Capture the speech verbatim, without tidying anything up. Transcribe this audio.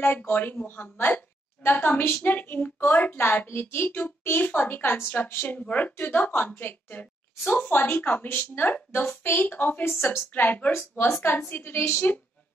Like Gauri Muhammad, the commissioner incurred liability to pay for the construction work to the contractor. So for the commissioner, the faith of his subscribers was consideration.